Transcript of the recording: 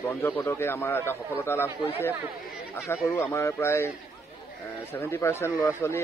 ব্ৰঞ্জৰ পদকে আমাৰ এটা সফলতা লাভ কৰিছে। খুব আশা কৰোঁ আমাৰ প্ৰায় 70% ল'ৰা ছোৱালী।